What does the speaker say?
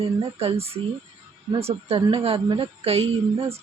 ಕಲಸಿ ಆಮೇಲೆ ಸ್ವಲ್ಪ ತಣ್ಣಗಾದ್ಮೇಲೆ ಕೈಯಿಂದ.